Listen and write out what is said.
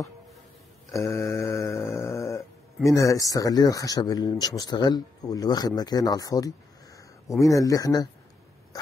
منها استغلينا الخشب اللي مش مستغل واللي واخد مكان على الفاضي، ومنها اللي إحنا.